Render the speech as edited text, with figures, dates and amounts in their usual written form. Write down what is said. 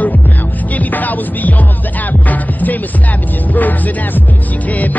Earthbound. Gave me powers beyond the average. Taming savages, birds and aspects you can't.